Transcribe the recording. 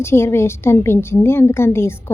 చీర వేస్ట్ అనిపించింది, అందుకని తీసుకో.